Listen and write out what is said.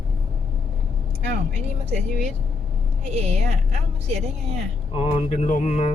อ้าวไอ้นี่มันเสียชีวิต ไอ้เอ๋อ่ะอ้าวมันเสียได้ไงอ่ะ อ๋อมันเป็นลมมา